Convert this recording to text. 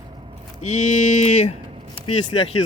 І після.